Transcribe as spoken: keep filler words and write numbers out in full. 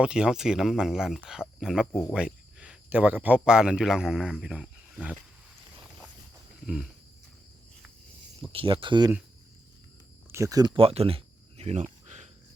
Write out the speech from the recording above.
ที่เขาซื้อน้ำมันร้านค้านั่นมาปลูกไว้ แต่ว่ากะเพราปลานั้นอยู่หลังห้องน้ำพี่น้องนะครับ อืม บักเขียคืน บักเขียคืนเปาะตัวนี้นี่พี่น้อง